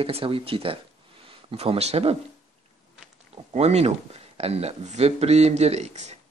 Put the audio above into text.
كتساوي petit f. مفهوم الشباب؟ ومنه أن v prime ديال x.